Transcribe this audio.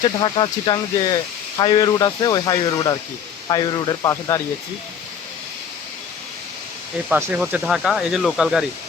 ঢাকা চিটাগং যে highway root আছে, ওই হাইওয়ে রুট আর কি, হাইওয়ে রুটের পাশে দাঁড়িয়েছি। এই পাশে হচ্ছে ঢাকা, এই যে লোকাল গাড়ি।